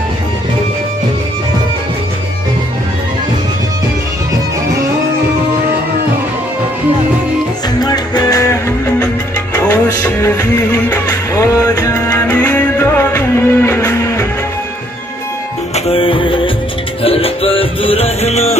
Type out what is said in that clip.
सिमट गए हम, होश भी हो जाने दो तुम। पर हर पल तू रहना।